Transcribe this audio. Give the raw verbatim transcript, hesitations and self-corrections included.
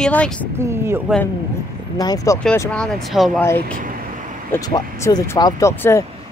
He likes the when Ninth Doctor was around until like the tw- till the twelfth Doctor.